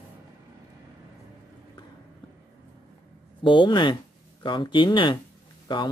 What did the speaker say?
4 nè, cộng 9 nè, cộng.